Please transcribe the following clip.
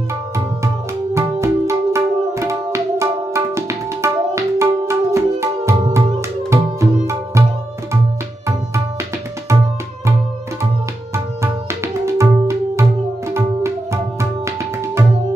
(no speech)